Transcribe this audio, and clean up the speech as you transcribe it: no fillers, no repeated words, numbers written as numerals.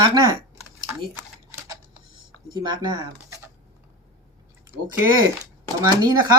มาร์กหน้า นี่ ที่มาร์กหน้าครับ โอเค ประมาณนี้นะครับ